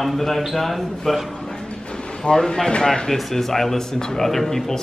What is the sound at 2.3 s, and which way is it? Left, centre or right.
Speech, centre.